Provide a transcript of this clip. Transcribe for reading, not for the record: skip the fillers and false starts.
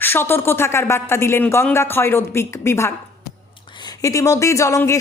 সতর্ক থাকার বার্তা দিলেন গঙ্গা ক্ষয়রোধ বিভাগ। ইতিমধ্যেই জলঙ্গি